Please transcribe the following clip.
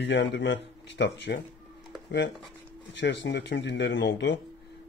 Bilgilendirme kitapçığı ve içerisinde tüm dillerin olduğu.